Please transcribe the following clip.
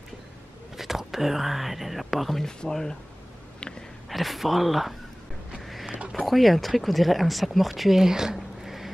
Elle fait trop peur, hein. Elle est là-bas comme une folle. Elle est folle. Pourquoi il y a un truc, on dirait un sac mortuaire?